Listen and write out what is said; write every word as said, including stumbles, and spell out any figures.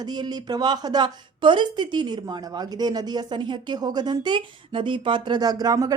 ನದಿಯಲ್ಲಿ ಪ್ರವಾಹದ ಪರಿಸ್ಥಿತಿ ನಿರ್ಮಾಣವಾಗಿದೆ. ನದಿಯ ಸನಿಹಕ್ಕೆ ಹೋಗದಂತೆ ನದಿ ಪಾತ್ರದ ಗ್ರಾಮಗಳ.